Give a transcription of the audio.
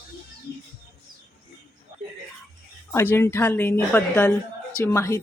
अजिंठा लेणीबद्दलची माहिती.